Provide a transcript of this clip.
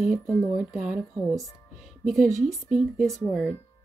Saith the Lord God of hosts, because ye speak this word.